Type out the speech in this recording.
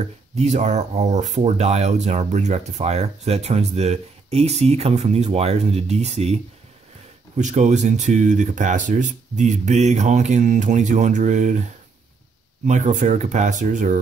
These are our four diodes in our bridge rectifier. So that turns the AC coming from these wires into DC, which goes into the capacitors. These big honking 2200 microfarad capacitors, or